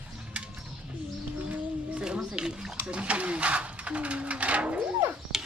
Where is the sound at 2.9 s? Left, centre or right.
Right.